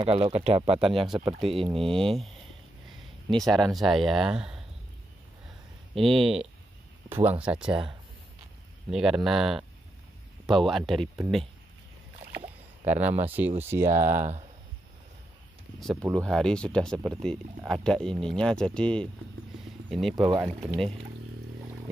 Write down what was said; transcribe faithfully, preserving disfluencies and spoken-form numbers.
Kalau kedapatan yang seperti ini, ini saran saya, ini buang saja. Ini karena bawaan dari benih. Karena masih usia sepuluh hari sudah seperti ada ininya, jadi ini bawaan benih.